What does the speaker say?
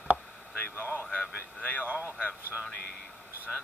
They all have it. They all have Sony.